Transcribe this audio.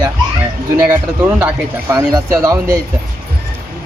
जुन्या गटर तोडून टाकायच्या, पाणी रस्त्यावर जाऊन द्यायचं.